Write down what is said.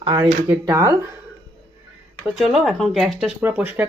আর এদিকে ডাল। তো চলো এখন গ্যাস ট্যাস পুরো পরিষ্কার।